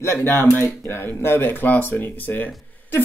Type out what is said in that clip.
You let me down, mate. You know, no bit of class when you can see it.